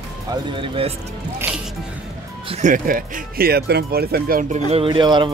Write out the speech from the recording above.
All the very best. எத்தனை police என்கவுண்டருக்குமே video வர.